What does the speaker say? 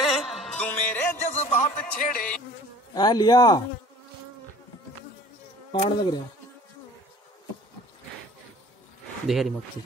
तू मेरे जज्बात छेड़े। आ लिया। कौन लग रहा? देख रही मक्खी।